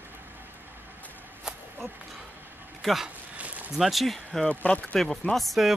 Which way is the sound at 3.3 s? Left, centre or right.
Centre.